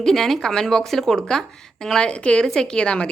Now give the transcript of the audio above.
ഞാൻ കമൻറ്റ് ബോക്സിൽ കൊടുക്കാം, നിങ്ങൾ കയറി ചെക്ക് ചെയ്താൽ മതി.